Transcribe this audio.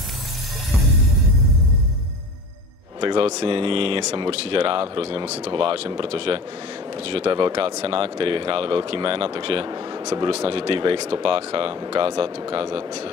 Tak za ocenění jsem určitě rád, hrozně moc si toho vážím, protože to je velká cena, který vyhráli velký jména, takže se budu snažit jít ve jejich stopách a ukázat.